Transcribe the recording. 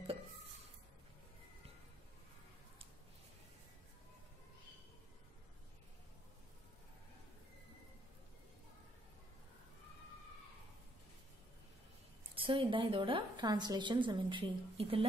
So இதுதான் இதோட translation symmetry. இதில்.